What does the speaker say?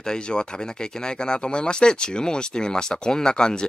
た以上は食べなきゃいけないかなと思いまして注文してみました。こんな感じ。